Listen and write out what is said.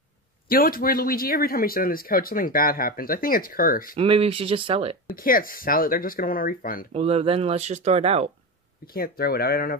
You know what's weird, Luigi? Every time we sit on this couch, something bad happens. I think it's cursed. Maybe we should just sell it. We can't sell it. They're just going to want a refund. Well, then let's just throw it out. We can't throw it out. I don't have